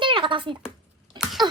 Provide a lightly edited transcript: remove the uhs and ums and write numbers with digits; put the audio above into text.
신데렐라가 나왔습니다.